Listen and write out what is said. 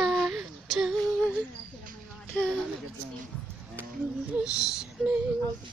Listening.